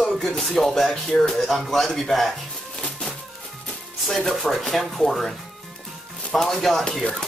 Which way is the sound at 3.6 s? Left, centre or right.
Centre.